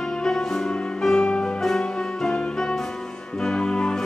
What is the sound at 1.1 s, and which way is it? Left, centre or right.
Music, centre.